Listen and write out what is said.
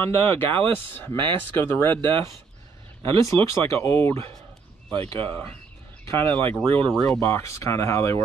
Honda Gallus, Mask of the Red Death. Now this looks like an old, like kind of like reel-to-reel box, kind of how they were.